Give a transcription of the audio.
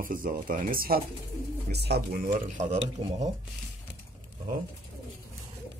في الزغطة. هنسحب ونوري لحضراتكم اهو اهو.